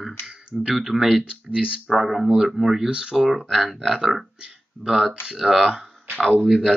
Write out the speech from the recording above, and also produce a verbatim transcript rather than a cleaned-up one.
do to make this program more, more useful and better, but uh, I will leave that.